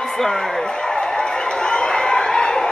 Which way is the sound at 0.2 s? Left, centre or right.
Centre.